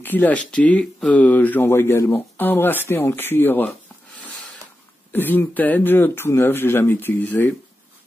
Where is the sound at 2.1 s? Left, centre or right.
Left.